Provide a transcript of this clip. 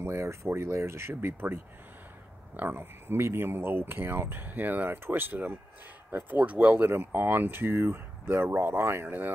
Layers, 40 layers. It should be pretty, I don't know, medium low count. And then I've twisted them. I forge welded them onto the wrought iron, and then